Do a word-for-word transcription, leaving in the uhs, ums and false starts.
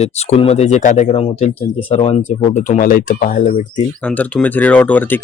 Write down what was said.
स्कूलमध्ये जे कार्यक्रम होतील त्यांचे सर्वांचे फोटो तुम्हाला इथं पाहायला भेटतील. नंतर तुम्ही थ्री डॉट वरती.